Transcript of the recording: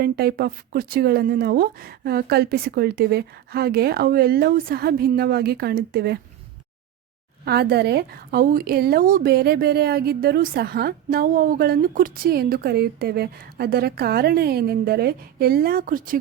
Type of ಕುರ್ಚಿಗಳನ್ನು ನಾವು ಕಲ್ಪಿಸಿಕೊಳ್ತೇವೆ. ಹಾಗೆ ಅವು ಎಲ್ಲವೂ ಸಹ ಭಿನ್ನವಾಗಿ ಕಾಣುತ್ತಿವೆ. ಆದರೆ ಅವು ಎಲ್ಲವೂ ಬೇರೆ ಬೇರೆ ಆಗಿದ್ದರೂ ಸಹ ನಾವು ಅವುಗಳನ್ನು ಕುರ್ಚಿ ಎಂದು ಕರೆಯುತ್ತೇವೆ. ಅದರ ಕಾರಣ ಏನೆಂದರೆ ಎಲ್ಲ ಕುರ್ಚಿ.